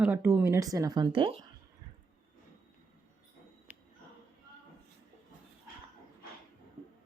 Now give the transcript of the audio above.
ఒక 2 minutes enough అంతే.